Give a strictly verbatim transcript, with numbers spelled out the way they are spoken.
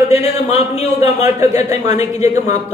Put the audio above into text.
देने से माफ नहीं होगा। मर्द कहता है माने कीजिए कि माफ।